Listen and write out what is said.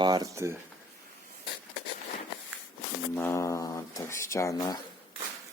Arty na tych ścianach.